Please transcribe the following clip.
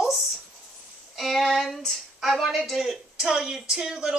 And I wanted to tell you two little